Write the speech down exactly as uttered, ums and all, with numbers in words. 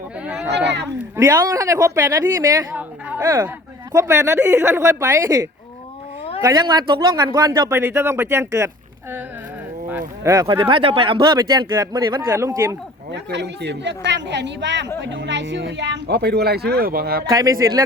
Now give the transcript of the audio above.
เดี๋ยวท่านได้ครบแปดนาทีไหมเออครบแปดนาทีกันค่อยไป ก็ยังมาตกลงกันก่อนเจ้าไปนี่เจ้าต้องไปแจ้งเกิด เออขอจะพาเจ้าไปอำเภอไปแจ้งเกิดเมื่อนี้วันเกิดลุงจิม อ๋อเคยลุงจิม เลือกตั้งแถวนี้บ้าง ไปดูรายชื่อยัง อ๋อไปดูรายชื่อบ่ครับ ใครมีสิทธิ์เลือก